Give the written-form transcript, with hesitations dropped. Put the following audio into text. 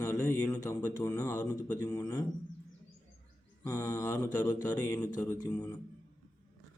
4 751 613 666 763.